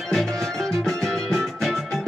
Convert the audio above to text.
(no speech)